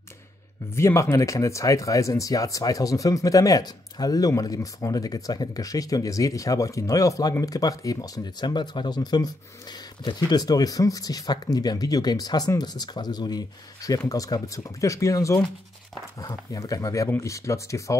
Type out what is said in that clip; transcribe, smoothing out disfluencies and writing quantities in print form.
Wir machen eine kleine Zeitreise ins Jahr 2005 mit der Mad. Hallo meine lieben Freunde der gezeichneten Geschichte, und ihr seht, ich habe euch die Neuauflage mitgebracht, eben aus dem Dezember 2005, mit der Titelstory 50 Fakten, die wir an Videogames hassen. Das ist quasi so die Schwerpunktausgabe zu Computerspielen und so. Aha, hier haben wir gleich mal Werbung, ich Glotz TV.